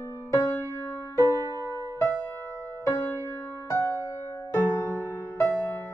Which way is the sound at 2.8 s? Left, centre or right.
Left.